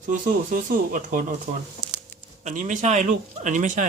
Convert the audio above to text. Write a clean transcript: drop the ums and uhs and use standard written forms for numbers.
สู้ๆ สู้ๆ อดทน อดทน อันนี้ไม่ใช่ลูก อันนี้ไม่ใช่